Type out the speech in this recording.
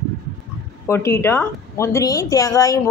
கொட்டிட்டோம். முந்திரியும் தேங்காயும்.